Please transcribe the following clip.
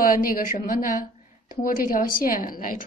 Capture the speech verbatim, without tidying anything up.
那个什么呢？通过这条线来。